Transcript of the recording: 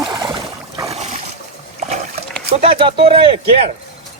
તું ત્યાં જતો રહે ઘેર.